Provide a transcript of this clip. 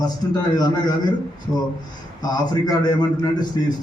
First ఉంటారు ఇది అన్నారు కదా మీరు. సో ఆఫ్రికా ఏమంటున్నారంటే.